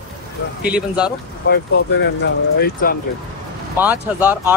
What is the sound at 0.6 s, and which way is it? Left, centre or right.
Speech, centre.